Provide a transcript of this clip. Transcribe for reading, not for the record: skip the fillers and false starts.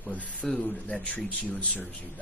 with food that treats you and serves you better.